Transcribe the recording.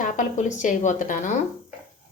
చేపల పులుసు చేయబోతున్నాను.